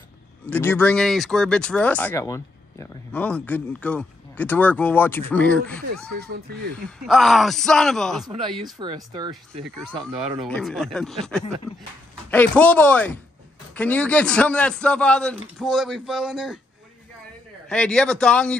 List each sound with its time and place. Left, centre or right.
0.5 s speech: centre
6.1 s speech: right
7.1 s speech: centre
8.7 s speech: centre
10.5 s speech: centre
17.6 s speech: centre